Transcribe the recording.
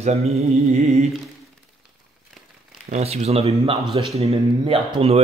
Amis. Hein, si vous en avez marre de vous acheter les mêmes merdes pour Noël.